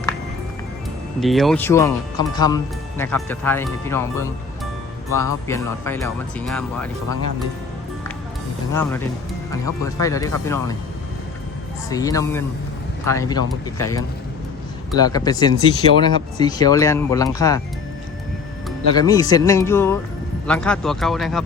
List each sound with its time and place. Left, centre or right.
1.2 s speech: centre
8.7 s speech: centre
11.9 s speech: centre
18.9 s speech: centre